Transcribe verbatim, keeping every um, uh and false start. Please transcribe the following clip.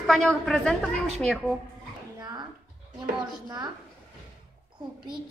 Wspaniałych prezentów i uśmiechu. Na, nie można kupić.